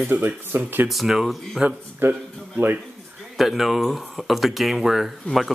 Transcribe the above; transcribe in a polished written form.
That like some kids know that know of the game where Michael.